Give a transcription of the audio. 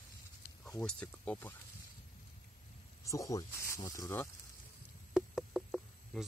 Хвостик, опа. Сухой, смотрю, да? Ну,